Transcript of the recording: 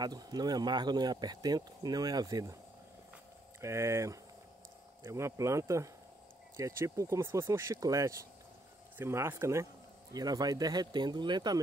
Não é amargo, não é apertento e não é azedo. É uma planta que é tipo como se fosse um chiclete. Você masca, né? E ela vai derretendo lentamente.